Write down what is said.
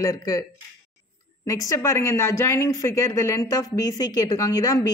இருக்குது. நெக்ஸ்ட் பாருங்கள், இந்த adjoining figure the length of BC கேட்டிருக்காங்க. இதான்.